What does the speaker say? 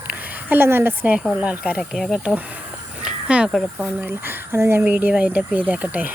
എല്ലാം നല്ല സ്നേഹമുള്ള ആൾക്കാരൊക്കെയാണ് കേട്ടോ. കുഴപ്പമൊന്നുമില്ല. അത് ഞാൻ video wind up ചെയ്തേക്കട്ടെ.